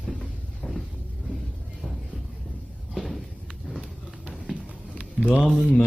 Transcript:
Doamın.